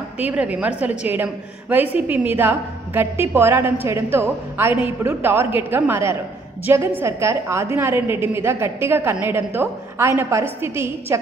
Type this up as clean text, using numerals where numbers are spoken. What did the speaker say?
తీవ్ర విమర్శలు చేయడం, వైసీపీ మీద గట్టి పోరాటం చేయడంతో ఆయన ఇప్పుడు టార్గెట్గా మారారు. జగన్ సర్కార్ ఆదినారాయణ రెడ్డి మీద గట్టిగా కన్నేయడంతో ఆయన పరిస్థితి.